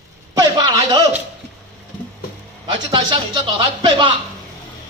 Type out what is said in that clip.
800来就好。来，这台双鱼这大台800。